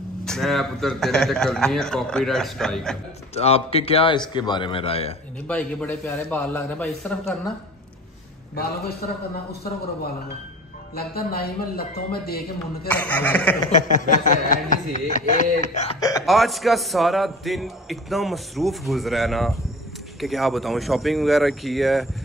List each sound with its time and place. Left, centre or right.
0.2 s a man's voice: centre
3.3 s a man's voice: left
5.5 s a man's voice: centre
11.0 s a man's voice: left
12.8 s a sound: centre
13.7 s a man's voice: left
16.0 s a sound: centre
16.3 s a man's voice: centre